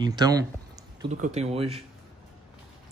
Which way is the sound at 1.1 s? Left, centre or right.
Right.